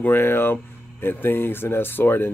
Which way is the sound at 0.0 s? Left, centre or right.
Left.